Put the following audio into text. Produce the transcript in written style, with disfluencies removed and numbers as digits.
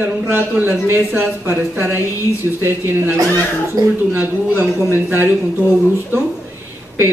Un rato en las mesas para estar ahí, si ustedes tienen alguna consulta, una duda, un comentario, con todo gusto.